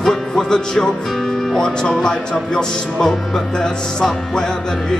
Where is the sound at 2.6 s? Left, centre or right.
Centre.